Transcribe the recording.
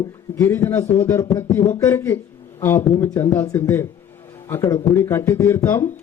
గిరిజన సోదరు ప్రతి ఒక్కరికి ఆ భూమి చెందాల్సిందే. అక్కడ గుడి కట్టి తీరుతాం.